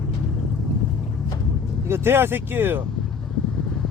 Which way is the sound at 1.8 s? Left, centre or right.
Right.